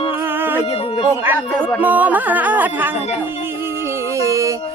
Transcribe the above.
องค์อันสุดโมมาทางพี่